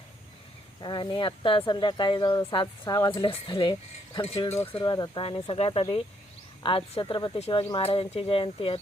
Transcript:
आणि आत्ता संध्याकाळी जवळ 7-6 वाजले असतले आमची व्हिडिओ सुरुवात होता. आणि सगळ्यात आधी आज छत्रपती शिवाजी महाराजांची जयंती आहे.